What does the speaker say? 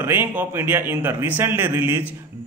Rank of India in the recently release।